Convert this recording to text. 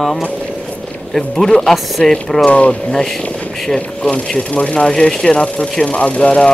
Tak budu asi pro dnešek končit. Možná, že ještě natočím Agara.